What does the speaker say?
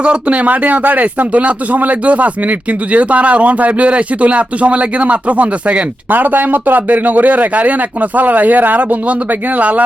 ঘরত্তুন এই মাঠ ইয়ানত আঁডি আইস্তাম, তইলে আঁত্তু সময় লাগতো 5 মিনিট, কিন্তু যেহেতু আঁরা R15 লইয়েরে আইস্যি, তইলে আঁত্তু সময় লাইগ্যে দে মাত্র 50 সেকেন্ড। মাঠত আই মাত্র আর দেরি ন গরিয়েরে গাড়িয়ান এক কোণত ফালাই রাহিয়েরে আঁরা বন্ধু বান্ধব বেগ্গিনে লাল লাল